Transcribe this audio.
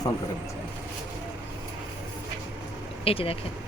Front কাটের মধ্যে। এই যে দেখেন।